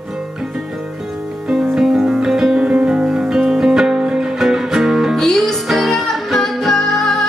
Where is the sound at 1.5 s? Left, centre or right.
Centre.